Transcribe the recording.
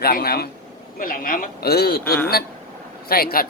รางน้ำ เหมือนรางน้ำอะ เออ ตัวนั้น ใส่